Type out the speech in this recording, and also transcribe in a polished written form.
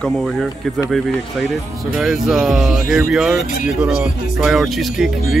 Come over here. Kids are very, very excited. So guys, here we are. We're gonna try our cheesecake. We